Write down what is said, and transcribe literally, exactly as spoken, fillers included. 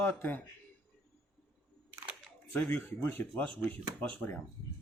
Це вих- вихід, ваш вихід, ваш варіант.